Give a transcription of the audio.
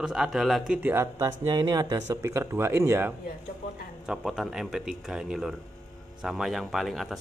Terus ada lagi di atasnya ini ada speaker 2 in ya. Ya, copotan. Copotan MP3 ini lur. Sama yang paling atas.